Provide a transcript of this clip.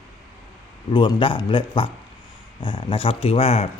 รวมด้ามและฝัก นะครับ ถือว่า